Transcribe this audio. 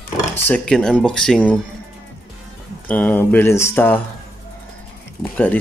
Second unboxing Brilliant Star. Buka di.